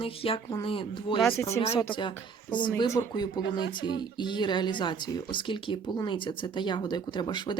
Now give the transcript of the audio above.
Них, як вони двоє 27 соток справляються з полуниці. виборкою полуниці і її реалізацією, оскільки полуниця — це та ягода, яку треба швиденько.